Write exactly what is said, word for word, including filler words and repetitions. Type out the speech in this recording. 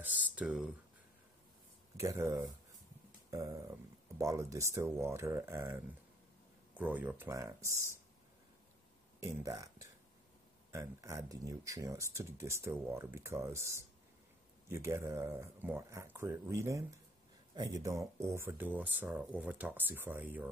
To get a, um, a bottle of distilled water and grow your plants in that and add the nutrients to the distilled water, because you get a more accurate reading and you don't overdose or over-toxify your